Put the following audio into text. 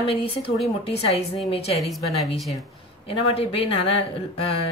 મેં થોડી મોટી સાઇઝની મેં ચેરીઝ બનાવી છે. એના માટે બે નાના